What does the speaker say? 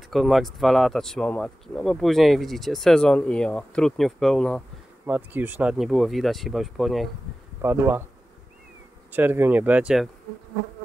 Tylko maks 2 lata trzymał matki. No bo później widzicie sezon i o, trutniów pełno. Matki już nad nie było widać, chyba już po niej padła. Czerwiu nie będzie.